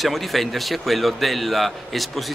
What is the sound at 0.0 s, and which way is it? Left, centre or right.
A man's voice, centre.